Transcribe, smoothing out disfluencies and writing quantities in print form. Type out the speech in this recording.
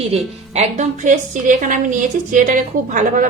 চিড়ে, একদম ফ্রেশ চিড়ে এখানে আমি নিয়েছি। চিড়েটাকে খুব ভালোভাবে